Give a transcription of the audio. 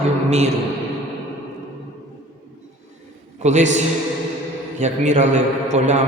Міру. Колись, як міряли поля.